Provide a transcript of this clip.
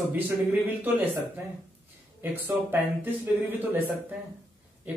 120 degree भी तो ले सकते हैं, 135 डिग्री भी तो ले सकते हैं,